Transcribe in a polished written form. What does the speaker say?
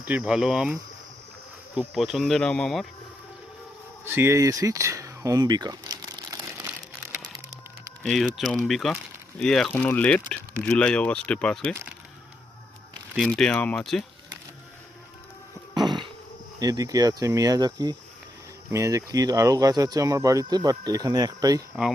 ভালো আম, খুব পছন্দের আম আমার, CISH Ambika. এই হচ্ছে অম্বিকা। এ এখনও লেট, জুলাই অগস্টে পাশে। তিনটে আম আছে। এদিকে আছে মিয়াজাকি। মিয়াজাকির আরও গাছ আছে আমার বাড়িতে, বাট এখানে একটাই আম।